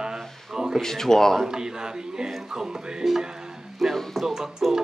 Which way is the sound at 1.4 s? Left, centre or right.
Centre.